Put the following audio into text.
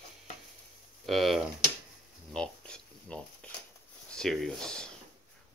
Not serious.